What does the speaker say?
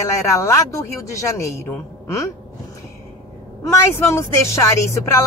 Ela era lá do Rio de Janeiro. Mas vamos deixar isso pra lá.